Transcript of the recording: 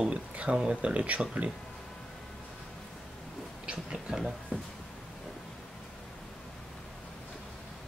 Come with a little chocolate color.